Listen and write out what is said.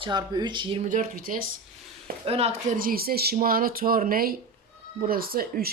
Çarpı 3 24 vites. Ön aktarıcı ise Shimano Tourney. Burası 3.